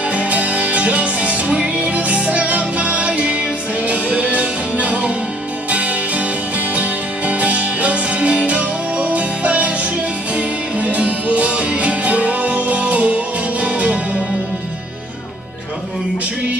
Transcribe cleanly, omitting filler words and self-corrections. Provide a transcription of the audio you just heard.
Just the sweetest sound my ears have ever known. Just an old-fashioned feeling fully grown. Country.